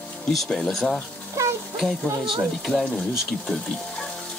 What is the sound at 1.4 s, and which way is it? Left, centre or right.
Music, right.